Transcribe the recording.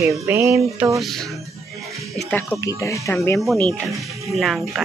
Eventos. Estas coquitas están bien bonitas, blancas.